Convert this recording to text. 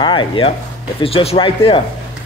All right, yeah. If it's just right there.